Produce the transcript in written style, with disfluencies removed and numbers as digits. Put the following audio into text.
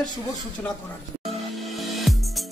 শুভ সূচনা করার জন্য।